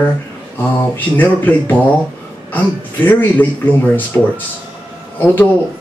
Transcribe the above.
He never played ball. I'm very late bloomer in sports. Although